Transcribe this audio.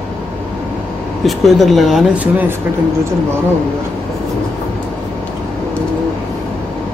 इसको इधर लगाने से ना इसका टेम्परेचर 12 हो गया।